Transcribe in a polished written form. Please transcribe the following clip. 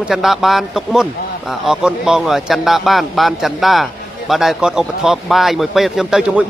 ចន្ទាបានទុកមុន បាទ អរគុណបងចន្ទាបាន បានចន្ទា បាទ ដែលគាត់ឧបត្ថម្ភបាយមួយពេលខ្ញុំទៅជាមួយ។